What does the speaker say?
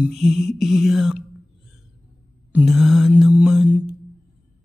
Umiiyak na naman.